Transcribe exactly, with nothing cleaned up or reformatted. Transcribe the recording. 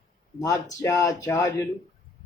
నాట్యాచార్యులు.